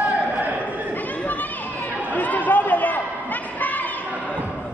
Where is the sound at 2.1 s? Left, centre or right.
Left.